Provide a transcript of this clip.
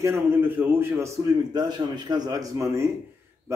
כן אומרים בפירוש שעשו לי מקדש, המשכן זה רק זמני.